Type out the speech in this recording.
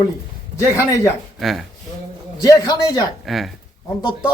বলি, যেখানেই যাক, যেখানেই যাক, অন্তত।